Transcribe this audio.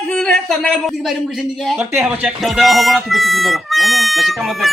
তোর নাগাল দিকে বাইরে মুখে দিকে। তোর টেহা পয়সা একটাও দেওয়া হবো না, তুই বেঁচে বেরো। বেশি কামড়।